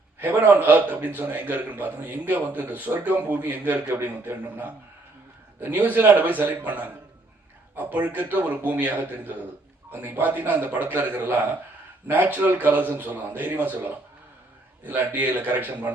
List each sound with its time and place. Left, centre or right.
0.2 s a man's voice: right
14.8 s a man's voice: right